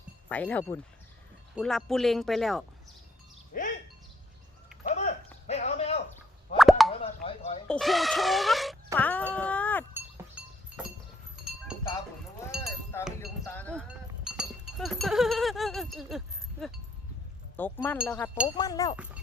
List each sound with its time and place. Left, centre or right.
0.3 s speech: centre
3.5 s music: left
4.8 s a sound: left
6.6 s plop: centre
7.0 s chop: centre
7.7 s a sound: centre
12.5 s clink: centre
13.1 s wind chime: centre
14.3 s sheep: centre
17.6 s speech: centre